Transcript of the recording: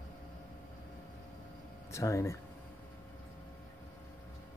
Tiny.